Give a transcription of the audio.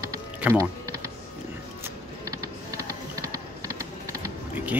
Come on. Again.